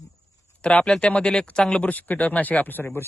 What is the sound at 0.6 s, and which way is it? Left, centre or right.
Speech, centre.